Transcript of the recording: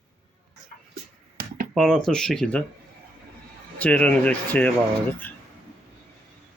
Bağlantı şu şekilde. Ceyran'ı direkt C'ye bağladık.